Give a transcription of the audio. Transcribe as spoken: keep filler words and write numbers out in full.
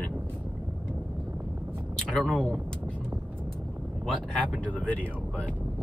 I don't know what happened to the video, but.